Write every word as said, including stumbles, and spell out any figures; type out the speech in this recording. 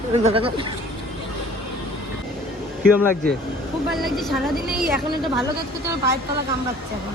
কিরম লাগছে? খুব ভালো লাগছে। সারাদিন এই এখন একটা ভালো কাজ করতে আমার পায়ের তলা কামড়াচ্ছে এখন।